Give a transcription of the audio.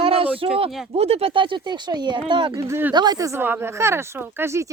Хорошо, Молодших, ні. буду питати у тих, що є. Так, давайте з вами. Хорошо, кажіть.